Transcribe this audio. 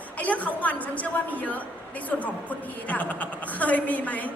ไอ้เรื่องเขางอนฉันเชื่อว่ามีเยอะในส่วนของคุณพีทอะ เคยมีไหม